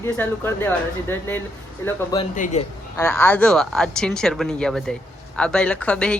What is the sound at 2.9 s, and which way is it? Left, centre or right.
A woman's voice, centre.